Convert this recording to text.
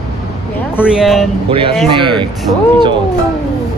Korean Korea dessert. 스낵. 디저트.